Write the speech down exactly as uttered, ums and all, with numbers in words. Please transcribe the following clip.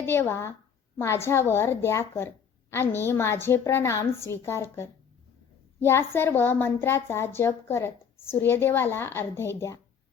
देवा, माझ्यावर दया कर आणि माझे प्रणाम स्वीकार कर. या सर्व मंत्राचा जप करत सूर्यदेवाला अर्घ्य द्या.